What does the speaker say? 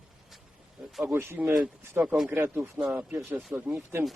Ogłosimy 100 konkretów na pierwsze 100 dni, w tym